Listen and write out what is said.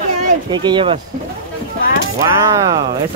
¿Qué llevas? Wow.